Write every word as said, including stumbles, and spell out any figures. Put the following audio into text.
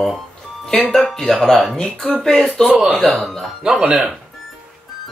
ケンタッキーだから肉ペーストのピザなんだ。なんかね。